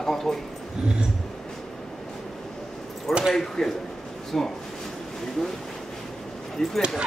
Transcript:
間遠い。俺が行くけどね。そうなの。行く？行くや。